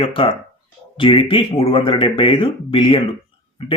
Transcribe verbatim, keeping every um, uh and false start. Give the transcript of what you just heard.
యొక్క జీడిపి మూడు వందల డెబ్బై ఐదు బిలియన్లు. అంటే.